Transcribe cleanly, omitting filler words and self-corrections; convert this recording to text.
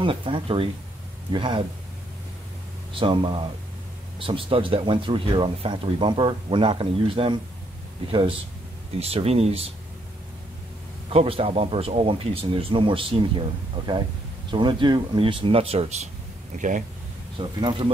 From the factory, you had some studs that went through here on the factory bumper. We're not going to use them because the Cervini's Cobra style bumper is all one piece and there's no more seam here, okay? So what I'm going to do, I'm going to use some nutserts, okay? So if you're not familiar